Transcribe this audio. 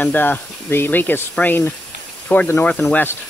And the leak is spraying toward the north and west.